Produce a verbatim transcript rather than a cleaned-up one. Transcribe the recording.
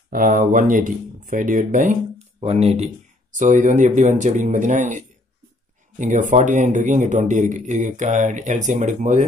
one eighty five divide by one eighty. So இது வந்து எப்படி வந்துச்சு அப்படின்னு பார்த்தீங்கன்னா, இங்கே ஃபார்ட்டி நைன் இருக்குது, இங்கே டுவெண்ட்டி இருக்குது. இது எல்சிஎம் எடுக்கும்போது.